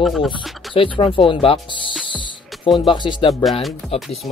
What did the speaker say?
Focus. So it's from Phonebox. Phonebox is the brand of this.